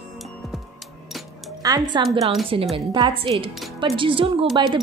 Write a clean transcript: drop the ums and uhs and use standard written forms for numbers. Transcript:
And some ground cinnamon. That's it. But just don't go by the